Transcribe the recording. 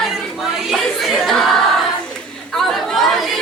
Мої.